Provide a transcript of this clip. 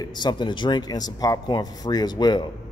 Something to drink and some popcorn for free as well.